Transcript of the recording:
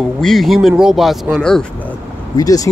We human robots on Earth, man. We just